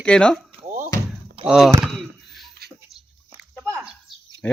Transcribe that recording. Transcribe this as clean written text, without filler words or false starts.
Eh, no? Oo. Oh. Isa pa.